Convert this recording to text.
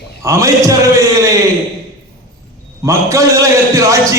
அமைச்சரவையிலே மக்கள் திலகத்தின் ஆட்சி.